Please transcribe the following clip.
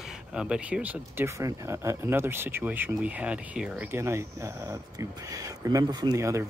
But here's a different, another situation we had here. Again, if you remember from the other